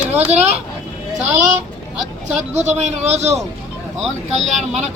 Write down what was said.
ఈ రోజున చాలా అత్యద్భుతమైన రోజు. పవన్ కళ్యాణ్ మన.